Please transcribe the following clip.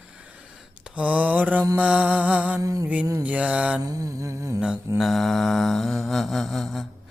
ทรมานวิญญาณหนักหนา